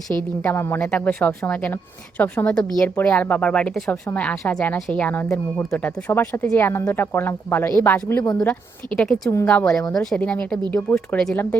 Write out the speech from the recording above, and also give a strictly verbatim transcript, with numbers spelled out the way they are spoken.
সেই দিনটা আমার মনে থাকবে সব সময়। কেন সব সময় তো বিয়ের পরে আর বাবার বাড়িতে সব সময় আসা যায় না, সেই আনন্দের মুহূর্তটা। তো সবার সাথে যে আনন্দটা করলাম খুব ভালো। এই বাঁশগুলি বন্ধুরা, এটাকে চুঙ্গা বলে বন্ধুরা। সেদিন আমি একটা ভিডিও পোস্ট করেছিলাম। তো।